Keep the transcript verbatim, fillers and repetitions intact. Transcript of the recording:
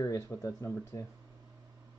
Curious what that's numbered to.